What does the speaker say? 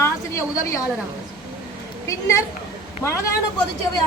ஆசிரிய உதவியாளராக, பின்னர் மாகாண பொதுச்சேவை.